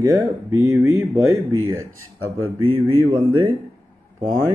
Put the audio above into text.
இங்கே PV by pH. அப்போ PV வந்து 0.